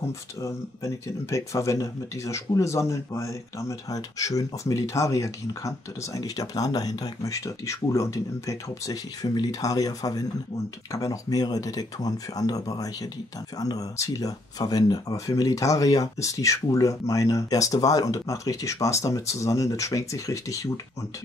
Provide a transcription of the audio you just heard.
Zukunft, wenn ich den Impact verwende, mit dieser Spule sondeln, weil ich damit halt schön auf Militaria gehen kann. Das ist eigentlich der Plan dahinter. Ich möchte die Spule und den Impact hauptsächlich für Militaria verwenden und ich habe ja noch mehrere Detektoren für andere Bereiche, die ich dann für andere Ziele verwende. Aber für Militaria ist die Spule meine erste Wahl und es macht richtig Spaß, damit zu sondeln. Das schwenkt sich richtig gut und